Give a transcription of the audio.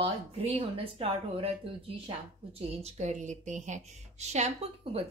Grey होना start हो रहा है, तो जी शैम्पू चेंज कर लेते हैं। शैम्पू क्यों बदल?